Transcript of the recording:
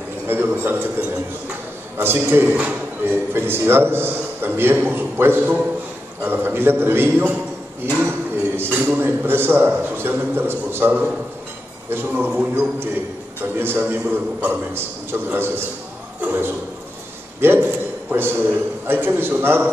El medio local que tenemos. Así que felicidades también, por supuesto, a la familia Treviño y siendo una empresa socialmente responsable, es un orgullo que también sea miembro de Coparmex. Muchas gracias por eso. Bien, pues hay que mencionar